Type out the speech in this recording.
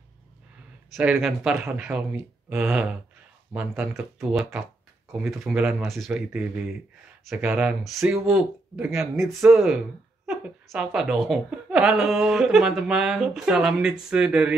Saya dengan Farhan Helmi, mantan ketua KAP, Komite Pembelaan Mahasiswa ITB. Sekarang sibuk dengan Nietzsche. Sapa dong. Halo teman-teman, salam Nietzsche dari